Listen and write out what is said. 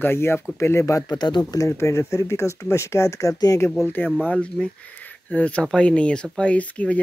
ये आपको पहले बात बता दूं, प्लेन पेंट फिर भी कस्टमर शिकायत करते हैं कि बोलते हैं माल में सफाई नहीं है। सफाई इसकी वजह।